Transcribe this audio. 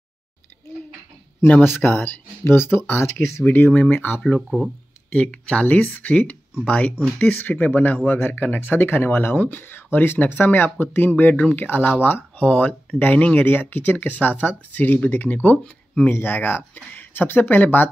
नमस्कार दोस्तों, आज की इस वीडियो में मैं आप लोग को एक 40 feet by 29 feet में बना हुआ घर का नक्शा दिखाने वाला हूं। और इस नक्शा में आपको 3 बेडरूम के अलावा hall, dining area, kitchen के साथ साथ सीढ़ी भी देखने को मिल जाएगा। सबसे पहले बात